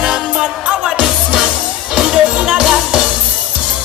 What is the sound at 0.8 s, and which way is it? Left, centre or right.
Music, centre.